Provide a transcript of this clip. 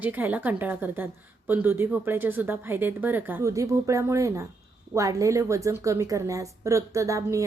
खायला कंटाळा करतात, पण दुधी भोपळ्याचे सुद्धा फायदे आहेत बरं का. दुधी भोपळ्यामुळे ना वाढलेले वजन कमी करण्यास, रक्तदाब.